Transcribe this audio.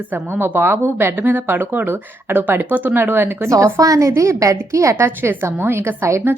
మా బాబు బెడ్ మీద పడుకోడు, అడు పడిపోతున్నాడు అనుకుని సోఫా అనేది బెడ్ కి అటాచ్ చేసాము. ఇంకా సైడ్ న.